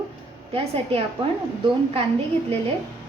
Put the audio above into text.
त्यासाठी आपण 2 कांदे घेतलेले.